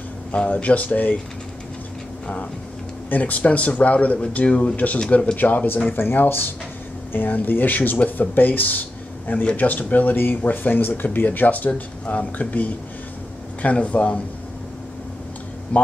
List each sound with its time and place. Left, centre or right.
0.5 s speech: left
3.1 s speech: left
15.7 s a man's voice: left